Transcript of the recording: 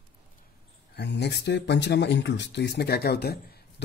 And next है पंचनामा includes. तो इसमें क्या क्या होता है?